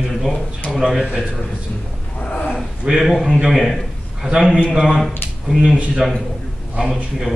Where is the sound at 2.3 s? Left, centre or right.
Left.